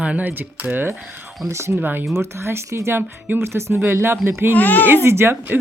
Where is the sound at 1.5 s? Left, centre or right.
Right.